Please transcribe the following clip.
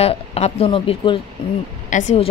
आप दोनों बिल्कुल ऐसे हो।